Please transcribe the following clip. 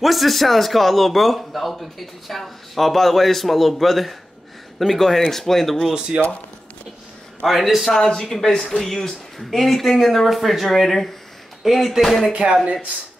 What's this challenge called, little bro? The Open Kitchen Challenge. Oh, by the way, this is my little brother. Let me go ahead and explain the rules to you all. All right, in this challenge, you can basically use anything in the refrigerator, anything in the cabinets.